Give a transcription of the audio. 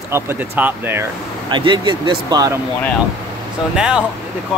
Up at the top there. I did get this bottom one out. So now the car